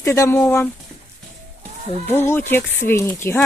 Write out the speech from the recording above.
Дамо вам. У болоті, як свині ті.